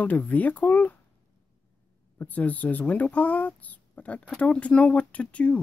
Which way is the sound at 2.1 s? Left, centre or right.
Left.